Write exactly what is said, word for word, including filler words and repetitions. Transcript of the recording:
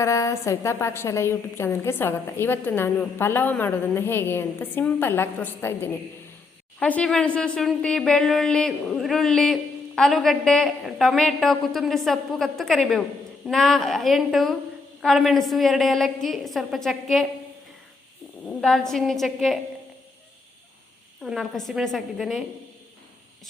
Savita ಪಾಕಶಾಲೆ YouTube ಚಾನಲ್ಗೆ ಸ್ವಾಗತ. ಇವತ್ತು ನಾನು ಪಲಾವ್ ಮಾಡೋದನ್ನು ಹೇಗೆ ಅಂತ ಸಿಂಪಲ್ಲಾಗಿ ತೋರಿಸ್ತಾ ಇದ್ದೇನೆ. ಹಸಿಮೆಣಸು, ಶುಂಠಿ, ಬೆಳ್ಳುಳ್ಳಿ, ಈರುಳ್ಳಿ, ಆಲೂಗಡ್ಡೆ, ಟೊಮೆಟೊ, ಕೊತ್ತಂಬರಿ ಸೊಪ್ಪು ಮತ್ತು ಕರಿಬೇವು, ನಾ ಎಂಟು ಕಾಳುಮೆಣಸು, ಎರಡು ಏಲಕ್ಕಿ, ಸ್ವಲ್ಪ ಚಕ್ಕೆ, ದಾಲ್ಚಿನ್ನಿ ಚಕ್ಕೆ, ನಾಲ್ಕು ಹಸಿಮೆಣಸು ಹಾಕಿದ್ದೇನೆ.